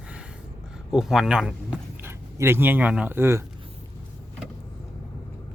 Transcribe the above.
โอ้ ฮ้อนย้อน อีได้เหี่ยย้อนเนาะ เออ